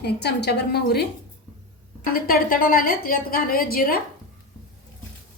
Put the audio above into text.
एक चमच्याभर मोहरी. आणि तडतडायला आले, त्याच्यात घालूया जिरं.